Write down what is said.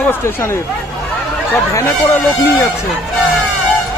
স্টেশনের সব ভ্যানে করে লোক নিয়ে যাচ্ছে।